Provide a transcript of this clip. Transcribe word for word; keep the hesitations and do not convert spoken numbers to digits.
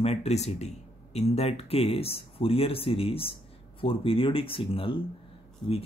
Symmetricity. In that case, Fourier series for periodic signal we